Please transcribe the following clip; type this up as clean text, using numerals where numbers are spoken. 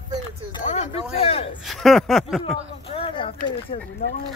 Fingertips, I ain't got no hands. You know I was gonna grab that fingertips with no hands.